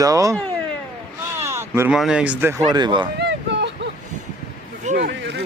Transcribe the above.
Działo? Normalnie jak zdechła ryba.